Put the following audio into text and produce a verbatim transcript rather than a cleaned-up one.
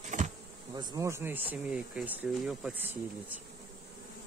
Возможно, и семейка, если ее подсилить.